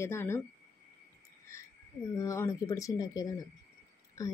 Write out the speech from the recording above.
ഉണക്കി പൊടിച്ചുണ്ടാക്കിയതാണ്.